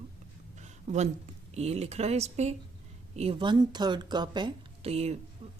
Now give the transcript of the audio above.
ये लिख रहा है इस पे, ये 1/3 कप है, तो ये।